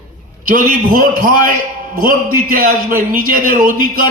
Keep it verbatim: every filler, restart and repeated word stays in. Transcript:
যদি ভোট হয়, ভোট দিতে আসবে, নিজেদের অধিকার।